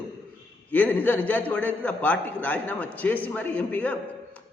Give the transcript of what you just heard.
ఏది నిజాయితీ వాడైతే ఆ పార్టీకి రాజీనామా చేసి మరి ఎంపీగా.